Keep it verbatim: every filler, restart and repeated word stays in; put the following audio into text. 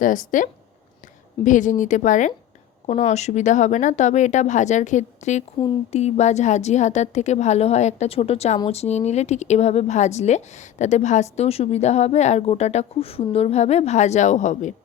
আস্তে ভেজে নিতে পারেন, কোনো অসুবিধা হবে না। তবে এটা ভাজার ক্ষেত্রে খুন্তি বা ঝাঁঝি হাতার থেকে ভালো হয় একটা ছোট চামচ নিয়ে নিলে, ঠিক এভাবে ভাজলে তাতে ভাজতেও সুবিধা হবে আর গোটাটা খুব সুন্দরভাবে ভাজাও হবে।